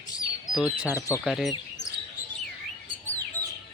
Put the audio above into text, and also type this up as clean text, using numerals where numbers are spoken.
তো চার প্রকারের।